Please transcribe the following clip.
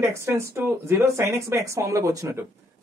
X tends to 0 sin x by x form లోకి వచ్చినట్టు.